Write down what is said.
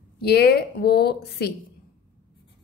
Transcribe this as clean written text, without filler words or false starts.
AOC.